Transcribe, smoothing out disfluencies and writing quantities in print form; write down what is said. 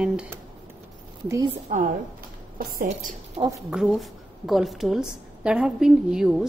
And these are a set of Groov golf tools that have been used.